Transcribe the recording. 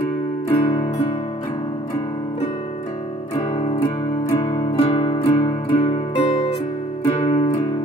(no speech)